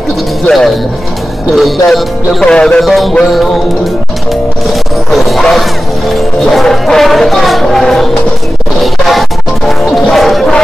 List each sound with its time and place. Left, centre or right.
1.5 s music: centre
2.4 s music: centre
2.8 s music: centre
4.6 s music: centre
10.1 s a sound: centre